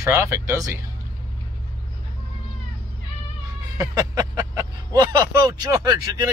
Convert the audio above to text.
Traffic, does he? Whoa, George, you're gonna